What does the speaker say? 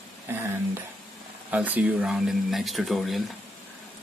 And I'll see you around in the next tutorial.